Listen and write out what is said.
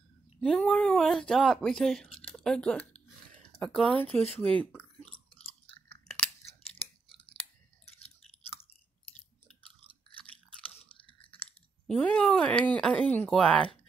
You wonder why I stop because I'm going to sleep. You know I'm eating glass.